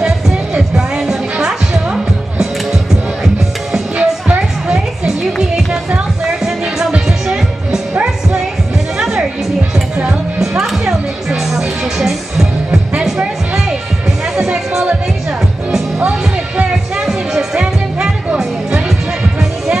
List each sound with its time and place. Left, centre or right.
0.7 s music: centre
4.0 s music: right
8.9 s music: centre
10.6 s music: centre
14.3 s music: centre
16.0 s music: right
17.0 s music: centre